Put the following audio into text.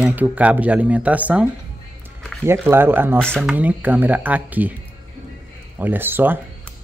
Tem aqui o cabo de alimentação e, é claro, a nossa mini câmera aqui. Olha só.